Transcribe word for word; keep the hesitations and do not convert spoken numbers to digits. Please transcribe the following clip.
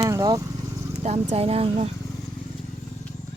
างดอก ตามใจนางเนาะ.